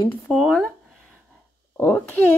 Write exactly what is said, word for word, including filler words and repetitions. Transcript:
Windfall. Okay.